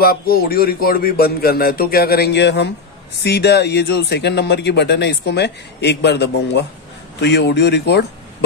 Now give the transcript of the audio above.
आपको audio record भी बंद करना है तो क्या करेंगे हम, सीधा ये जो सेकंड नंबर की बटन है इसको मैं एक बार दबाऊंगा तो ये ऑडियो रिकॉर्ड।